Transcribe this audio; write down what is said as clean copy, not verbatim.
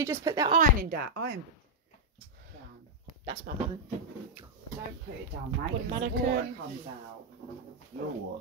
You just put that iron in that iron down. That's my mum. Don't put it down, mate. What a mannequin. Comes out. You know what?